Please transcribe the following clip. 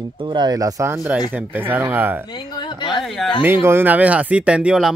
Cintura de la Sandra y se empezaron a... Mingo de una vez así tendió la